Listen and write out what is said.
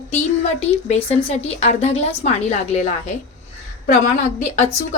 3 वाटी बेसनसाठी अर्धा ग्लास पाणी लागलेला आहे. प्रमाण अगदी अचूक.